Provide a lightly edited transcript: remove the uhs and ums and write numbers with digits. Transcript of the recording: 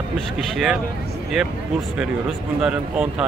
60 kişiye burs veriyoruz. Bunların 10 tane.